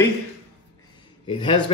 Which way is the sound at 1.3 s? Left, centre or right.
Centre.